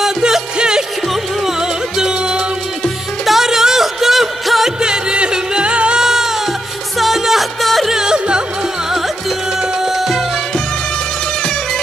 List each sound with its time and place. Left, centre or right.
0.0 s music: centre
7.9 s music: centre
9.6 s music: centre